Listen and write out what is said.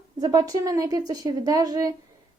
Zobaczymy najpierw, co się wydarzy.